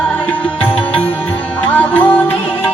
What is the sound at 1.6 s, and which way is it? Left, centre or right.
Music, centre.